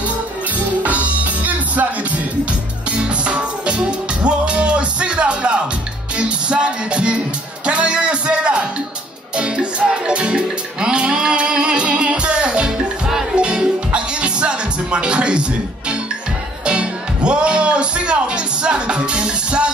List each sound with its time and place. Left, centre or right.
0.8 s music: right
2.9 s music: right
16.6 s music: right